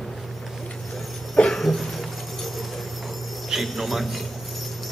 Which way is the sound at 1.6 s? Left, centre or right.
Centre.